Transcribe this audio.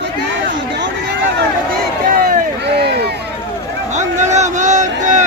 Davanagere.